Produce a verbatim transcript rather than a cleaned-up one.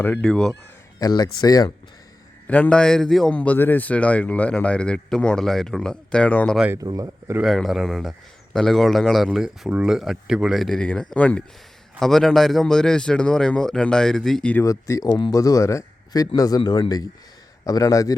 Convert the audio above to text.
Duo L X I ആണ്. രണ്ടായിരത്തി ഒമ്പത് രജിസ്റ്റേർഡ് ആയിട്ടുള്ള, രണ്ടായിരത്തി എട്ട് മോഡലായിട്ടുള്ള, തേർഡ് ഓണറായിട്ടുള്ള ഒരു വാഗണറാണ് കേട്ടോ. നല്ല ഗോൾഡൻ കളറിൽ ഫുള്ള് അടിപൊളിയായിട്ടിരിക്കുന്ന വണ്ടി. അപ്പോൾ രണ്ടായിരത്തി ഒമ്പത് രജിസ്റ്റേർഡ് എന്ന് പറയുമ്പോൾ രണ്ടായിരത്തി ഇരുപത്തി ഒമ്പത് വരെ ഫിറ്റ്നസ് ഉണ്ട് വണ്ടിക്ക്. അപ്പോൾ രണ്ടായിരത്തി.